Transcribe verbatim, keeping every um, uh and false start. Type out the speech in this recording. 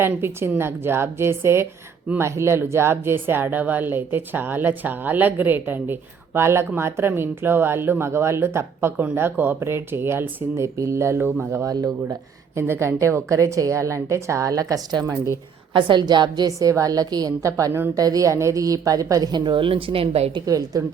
అనిపించింది నాకు. జాబ్ చేసే మహిళలు, జాబ్ చేసే ఆడవాళ్ళు అయితే చాలా చాలా గ్రేట్ అండి. వాళ్ళకు మాత్రం ఇంట్లో వాళ్ళు మగవాళ్ళు తప్పకుండా కోఆపరేట్ చేయాల్సిందే, పిల్లలు మగవాళ్ళు కూడా. ఎందుకంటే ఒక్కరే చేయాలంటే చాలా కష్టం అండి. అసలు జాబ్ చేసే వాళ్ళకి ఎంత పని ఉంటుంది అనేది ఈ పది పదిహేను రోజుల నుంచి నేను బయటికి వెళ్తుంటే.